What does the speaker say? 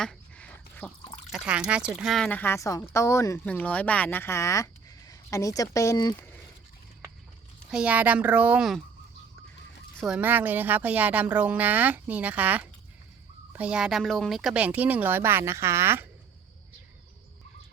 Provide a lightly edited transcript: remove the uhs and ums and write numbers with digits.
กระถาง 5.5 นะคะ2ต้น 100 บาทนะคะ อันนี้จะเป็น พญาดำรง สวยมากเลยนะคะพญาดำรงนะนี่นะคะ พญาดำรงนี่ก็แบ่งที่ 100 บาทนะคะ